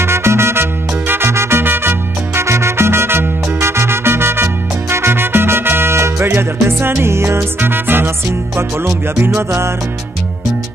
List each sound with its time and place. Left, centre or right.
0.0 s salsa music: right
7.6 s music: right